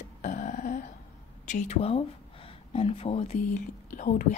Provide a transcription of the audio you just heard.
J12, and for the load we